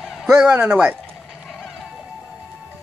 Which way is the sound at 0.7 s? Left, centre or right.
Centre.